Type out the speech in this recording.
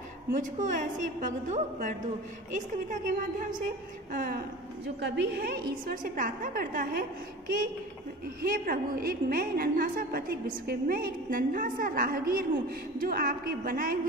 मुझको ऐसे पग दो पर दो। इस कविता के माध्यम से जो कवि है ईश्वर से प्रार्थना करता है कि हे प्रभु, एक मैं नन्हा सा पथिक विश्व, मैं एक नन्हा सा राहगीर हूँ जो आपके बनाए हुए।